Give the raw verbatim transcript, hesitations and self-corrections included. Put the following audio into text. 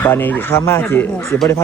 บาดนี้ข้ามาสิสิบ่ได้พา